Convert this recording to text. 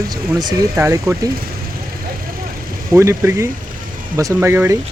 Hunasagi, Talikoti, Hoovinipparagi, Basavana Bagewadi.